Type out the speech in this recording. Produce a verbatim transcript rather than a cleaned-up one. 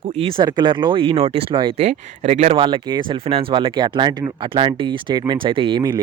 ఈ సర్క్యులర్లో, ఈ నోటీస్లో అయితే రెగ్యులర్ వాళ్ళకి, సెల్ఫ్ ఫినాన్స్ వాళ్ళకి అట్లాంటి అట్లాంటి స్టేట్మెంట్స్ అయితే ఏమీ లేవు.